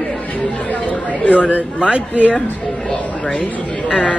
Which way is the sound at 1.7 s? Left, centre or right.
Right.